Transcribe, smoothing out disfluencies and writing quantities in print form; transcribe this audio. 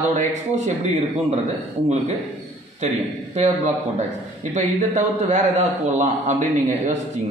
அதோட எக்ஸ்போஸ் எப்படி இருக்குன்றது உங்களுக்கு தெரியும். பேவர் பிளாக் போட்டாச்சு. இப்போ இதை தவிர்த்து வேறு ஏதாவது போடலாம் அப்படின்னு நீங்கள் யோசிச்சிங்கன்னா.